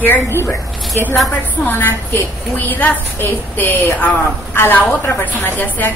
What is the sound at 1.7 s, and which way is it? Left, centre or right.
A woman's voice, left.